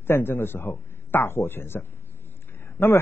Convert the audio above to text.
战争的时候大获全胜。那么。